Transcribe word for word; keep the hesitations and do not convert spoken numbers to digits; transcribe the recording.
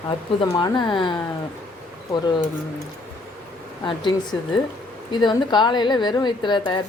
அற்புதமான ஒரு ட்ரிங்க்ஸ் இது. இதை வந்து காலையில் வெறும் வயிற்றுல தயார்.